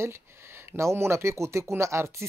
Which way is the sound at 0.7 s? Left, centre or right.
Right.